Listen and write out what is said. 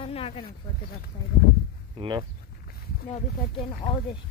I'm not gonna flip it upside down. No? No, because then all this